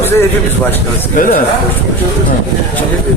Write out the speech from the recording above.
Biz de hepimiz başkanız. Öyle mi?